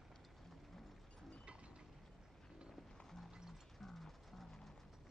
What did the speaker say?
(no speech)